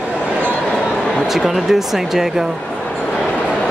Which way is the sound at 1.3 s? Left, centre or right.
Centre.